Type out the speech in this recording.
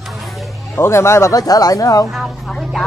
Ủa ngày mai bà có trở lại nữa không? Không, không có trở.